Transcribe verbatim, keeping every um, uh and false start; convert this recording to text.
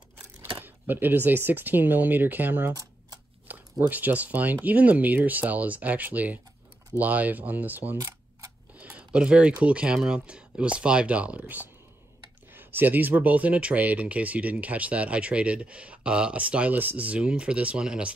But it is a sixteen millimeter camera. Works just fine. Even the meter cell is actually live on this one. But a very cool camera. It was five dollars. So yeah, these were both in a trade, in case you didn't catch that. I traded uh, a Stylus Zoom for this one and a